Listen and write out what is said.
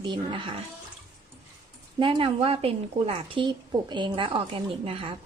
ดินนะคะ แนะนำว่าเป็นกุหลาบที่ปลูกเองและออร์แกนิกนะคะ